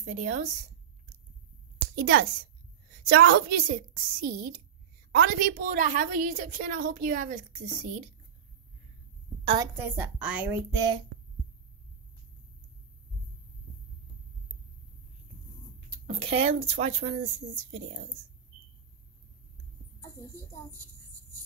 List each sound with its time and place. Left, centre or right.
0.0 s a woman's voice: right
2.0 s a woman's voice: right
9.4 s a woman's voice: right
9.8 s a woman's voice: centre
16.1 s a woman's voice: right
20.5 s a child's voice: centre